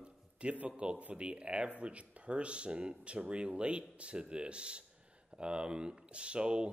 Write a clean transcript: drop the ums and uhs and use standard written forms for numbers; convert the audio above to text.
Difficult for the average person to relate to this. So.